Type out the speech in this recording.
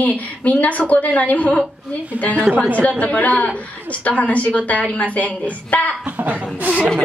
みんなそこで何もねみたいな感じだったから、ちょっと話し応えありませんでした。